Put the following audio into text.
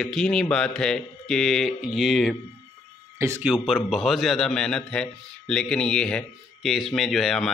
यकीनी बात है कि ये इसके ऊपर बहुत ज़्यादा मेहनत है, लेकिन ये है कि इसमें जो है हमारा।